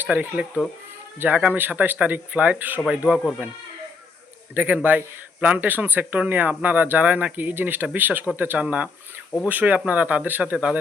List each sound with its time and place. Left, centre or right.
0.0 s speech: right
2.9 s speech: centre
4.5 s speech: right
10.4 s speech: centre